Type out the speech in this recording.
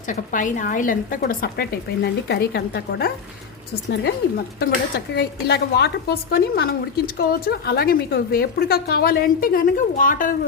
చక్కగా పైన ఆయిల్ అంతా కూడా సపరేట్ అయిపోయిందండి కర్రీకి అంతా కూడా. చూస్తున్నారుగా, ఈ మొత్తం కూడా చక్కగా ఇలాగ వాటర్ పోసుకొని మనం ఉడికించుకోవచ్చు. అలాగే మీకు వేపుడుగా కావాలంటే కనుక వాటర్